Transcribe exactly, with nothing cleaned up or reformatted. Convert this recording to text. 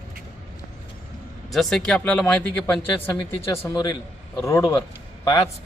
जसे की आपल्याला माहिती की पंचायत समितीच्या समोरील रोडवर पाच.